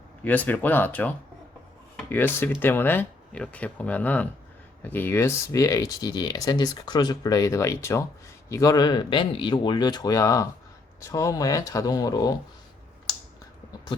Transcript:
USB를 꽂아놨죠. USB 때문에 이렇게 보면은 여기 USB HDD 샌디스크 크루즈 블레이드가 있죠. 이거를 맨 위로 올려줘야 처음에 자동으로.